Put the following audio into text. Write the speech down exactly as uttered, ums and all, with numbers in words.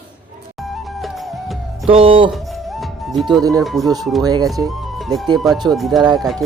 তো দ্বিতীয় দিনের পুজো শুরু হয়ে গেছে, দেখতেই পাচ্ছ দিদারা কাকি।